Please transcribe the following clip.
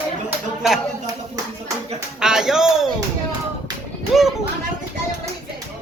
Ayo! Woo!